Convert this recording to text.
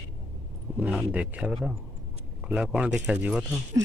ନା, ଦେଖିବା ତ। କହିଲା, କ'ଣ ଦେଖାଯିବ ତ।